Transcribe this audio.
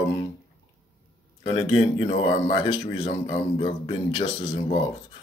And again, you know, my history is I've been just as involved.